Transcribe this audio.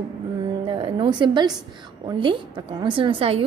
No symbols, only the consonants are used.